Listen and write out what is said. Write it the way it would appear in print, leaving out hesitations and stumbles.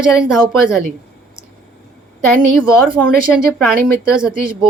कर्मचाऱ्यांची धावपळ झाली. त्यांनी वॉर फाउंडेशनचे प्राणीमित्र सतीश.